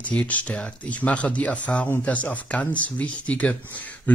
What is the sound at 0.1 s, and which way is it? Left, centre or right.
Speech, left.